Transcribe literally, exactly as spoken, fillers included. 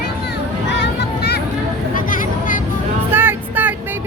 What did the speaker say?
Start, start, baby.